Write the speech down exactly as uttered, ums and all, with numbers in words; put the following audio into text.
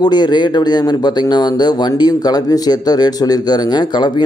கூடிய ரேட் அப்படி மாதிரி பார்த்தீங்கன்னா வந்து வண்டியும் கலப்பையும் சேர்த்து ரேட் சொல்லியிருக்காருங்க. கலப்பையும்.